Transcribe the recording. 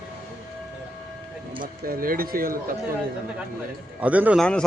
ಮತ್ತೆ ಲೇಡೀಸಿಗೆಲ್ಲ ತಕ್ಕೊಂಡಿದ್ದಾನೆ. ಅದಂದ್ರೆ ನಾನು.